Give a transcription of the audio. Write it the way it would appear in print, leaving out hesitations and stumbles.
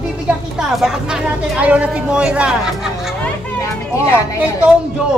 Bibigyan kita. Babagyan natin. Ayaw na si Moira. Oh, kay Tom Joe.